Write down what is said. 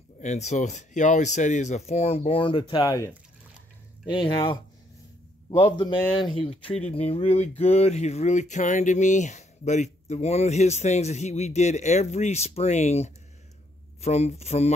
And so he always said he is a foreign-born Italian. Anyhow, loved the man. He treated me really good. He was really kind to me. But one of his things that we did every spring from